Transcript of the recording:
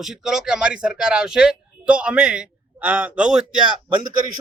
ઘોષિત કરો કે અમારી સરકાર આવશે તો અમે ગૌ હત્યા બંધ કરીશું.